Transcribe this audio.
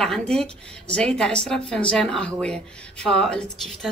عندك جاي اشرب فنجان قهوة، فقلت كيف.